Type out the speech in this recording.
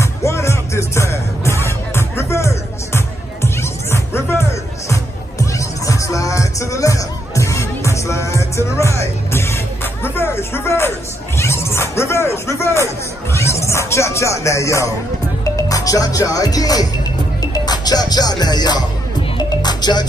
One hop this time. Reverse. Reverse. Slide to the left. Slide to the right. Reverse, reverse. Reverse, reverse. Cha-cha now, y'all. Cha-cha again. Cha-cha now, y'all. Cha.